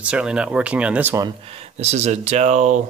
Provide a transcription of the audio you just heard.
It's certainly not working on this one. This is a Dell.